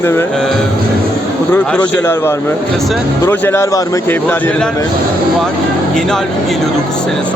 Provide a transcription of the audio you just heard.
Mi? Projeler var mı? Nasıl? Projeler var mı? Keyifler yerinde mi? Var. Yeni albüm geliyor 9 sene sonra.